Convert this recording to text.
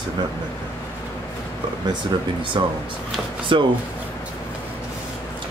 Nothing like that. But messing up any songs. So.